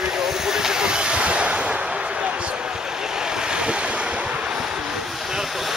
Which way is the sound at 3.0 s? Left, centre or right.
Centre.